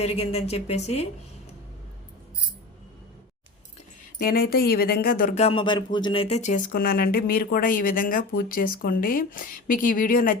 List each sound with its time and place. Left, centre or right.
0.0 s speech: left
4.2 s speech: left